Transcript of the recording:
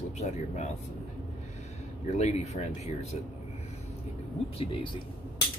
Slips out of your mouth and your lady friend hears it. Whoopsie daisy.